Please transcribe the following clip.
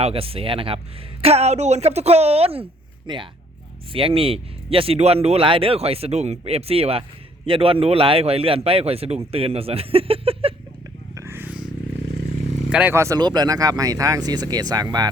าวกระแสนะครับ ข่าวด่วนครับทุกคน เนี่ย เสียงนี่อย่าสิด่วนดูหลายเด้อข่อยสะดุ้ง FC ว่าอย่าด่วนดูหลายข่อยเลื่อนไปข่อยสะดุ้งตื่นว่าซั่น ก็ได้ขอสรุปเลยนะครับให้ทางศรีสะเกษสร้างบ้าน